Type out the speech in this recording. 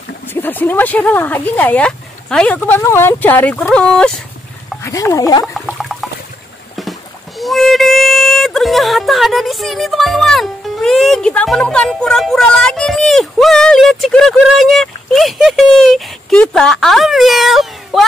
Sekitar sini masih ada lagi nggak ya? Ayo teman-teman, cari terus. Ada nggak ya? Widih, ternyata ada di sini teman-teman. Wih, kita menemukan kura-kura lagi nih. Wah, lihat si kura-kuranya. Hihihi, kita ambil. Wah.